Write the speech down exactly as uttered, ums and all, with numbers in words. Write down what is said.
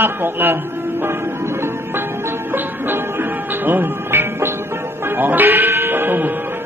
薄啦。唉，哦，都。